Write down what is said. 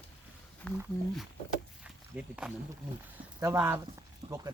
เด็ดไปกินน้ำทุกมื้อแต่ว่าปก